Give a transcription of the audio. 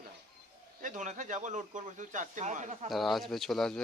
এই ধনেখালি যাবো, লোড করবো শুধু চারটে মাল। তারা আসবে, চলে আসবে।